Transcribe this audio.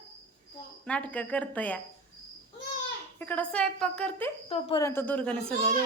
नाटकं करत या. इकडं स्वयंपाक करते तोपर्यंत दुर्गाने सगळं.